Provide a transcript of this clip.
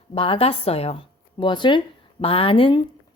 막았어요. 무엇을? 많은.